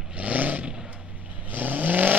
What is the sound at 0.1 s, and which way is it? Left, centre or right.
Vehicle, right.